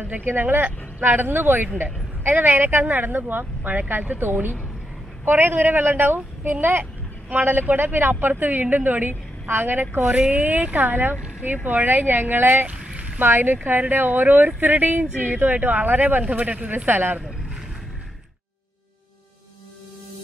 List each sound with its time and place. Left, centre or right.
0.0 s speech: right
16.9 s speech: right